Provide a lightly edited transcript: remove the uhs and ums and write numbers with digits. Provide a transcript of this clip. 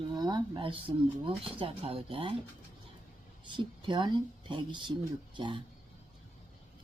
말씀으로 시작하고자 시편 126장.